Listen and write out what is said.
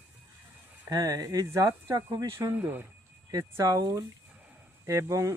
হ্যাঁ, এই জাতটা খুবই সুন্দর। এর চাউল এবং